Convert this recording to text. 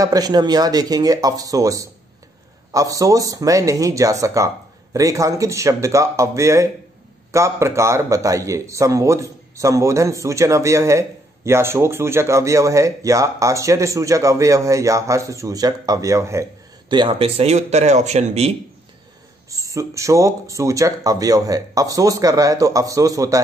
प्रश्न हम यहां देखेंगे अफसोस। अफसोस मैं नहीं जा सका, रेखांकित शब्द का अव्यय का प्रकार बताइए। संबोधन सूचन अवयव है या शोक सूचक अवयव है या आश्चर्य सूचक अवयव है या हर्ष सूचक अवयव है। तो यहाँ पे सही उत्तर है ऑप्शन बी, शोक सूचक अवयव है। अफसोस कर रहा है तो अफसोस होता।